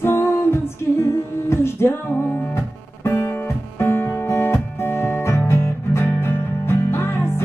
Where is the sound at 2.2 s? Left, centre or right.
Left.